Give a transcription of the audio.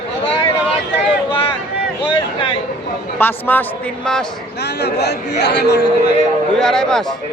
5 মাস, 3 মাস, 2-2.5 মাস।